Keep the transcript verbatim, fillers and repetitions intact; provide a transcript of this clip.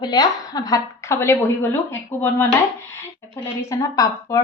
এইফালে ভাত খাবলৈ বহি গ'লোঁ, একো বনোৱা নাই। এফালে দিছে নহয় পাপৰ।